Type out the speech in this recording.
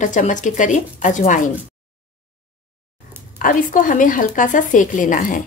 चम्मच के करीब अजवाइन। अब इसको हमें हल्का सा सेक लेना है।